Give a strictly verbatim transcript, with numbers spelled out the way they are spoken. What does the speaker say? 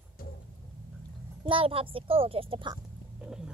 Not a popsicle, just a pop.